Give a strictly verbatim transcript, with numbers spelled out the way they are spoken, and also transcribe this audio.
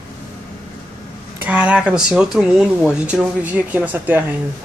Caraca, assim, outro mundo, amor. A gente não vivia aqui nessa terra ainda.